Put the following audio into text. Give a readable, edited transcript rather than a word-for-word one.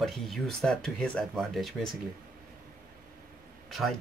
But he used that to his advantage, basically. Trying